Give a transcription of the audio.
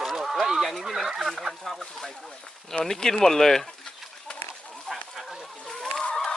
โลกแล้วอีกอย่างหนึงที่มันกินมันชอบก็คือใบกล้วย อ๋อนี่กินหมดเลย ผมผัดให้มันกินทุกอย่าง